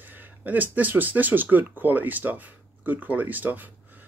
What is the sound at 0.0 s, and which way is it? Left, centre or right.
Speech, right.